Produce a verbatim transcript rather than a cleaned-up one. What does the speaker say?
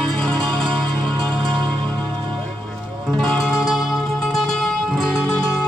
(no speech)